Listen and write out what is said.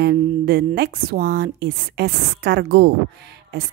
And the next one is escargot.